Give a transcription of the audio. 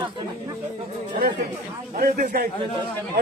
Arrest this guy.